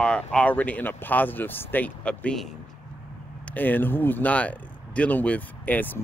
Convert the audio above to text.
Are already in a positive state of being and who's not dealing with as